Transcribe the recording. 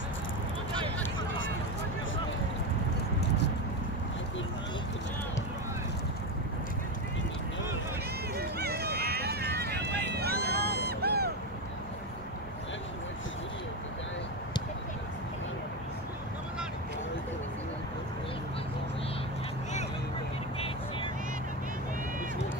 I've been looking at that. And I actually watched a video of the guy.